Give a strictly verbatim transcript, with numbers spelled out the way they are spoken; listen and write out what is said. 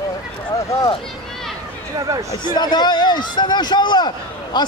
İstədə, ey, istədə uşaqlar.